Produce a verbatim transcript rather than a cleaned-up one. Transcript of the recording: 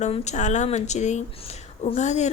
చాలా మంచిది. ఉగాది.